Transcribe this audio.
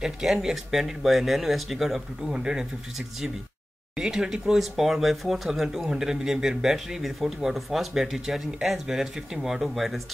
that can be expanded by a nano SD card up to 256 GB. P30 Pro is powered by 4200 mAh battery with 40 W of fast battery charging as well as 15 W of wireless.